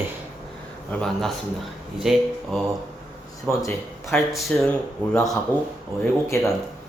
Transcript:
얼마 안 남았습니다. 이제 세 번째 8층 올라가고 7계단.